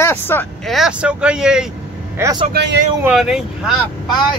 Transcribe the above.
Essa eu ganhei. Essa eu ganhei um ano, hein? Rapaz.